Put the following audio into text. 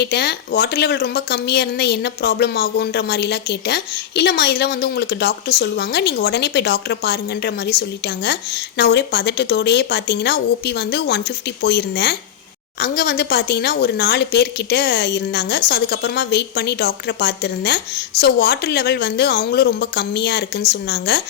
கேட்டேன், water level ரொம்ப கம்மியாக இருந்தால் என்ன ப்ராப்ளம் ஆகுன்ற மாதிரிலாம் கேட்டேன். இல்லைம்மா, இதெல்லாம் வந்து உங்களுக்கு டாக்டர் சொல்லுவாங்க, நீங்கள் உடனே போய் டாக்டரை பாருங்கன்ற மாதிரி சொல்லிட்டாங்க. நான் ஒரே பதட்டத்தோடையே பார்த்தீங்கன்னா ஓபி வந்து 150 போயிருந்தேன். அங்கே வந்து பார்த்தீங்கன்னா ஒரு 4 பேர்கிட்ட இருந்தாங்க. ஸோ அதுக்கப்புறமா வெயிட் பண்ணி டாக்டரை பார்த்துருந்தேன். So water level வந்து அவங்களும் ரொம்ப கம்மியாக இருக்குன்னு சொன்னாங்க.